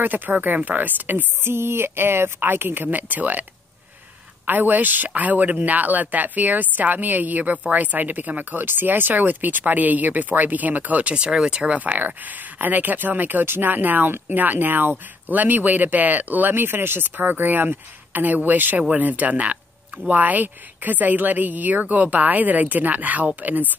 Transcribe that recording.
With the program first and see if I can commit to it. I wish I would have not let that fear stop me a year before I signed to become a coach. See, I started with Beachbody a year before I became a coach. I started with TurboFire. And I kept telling my coach, not now, not now. Let me wait a bit. Let me finish this program. And I wish I wouldn't have done that. Why? Because I let a year go by that I did not help and inspire.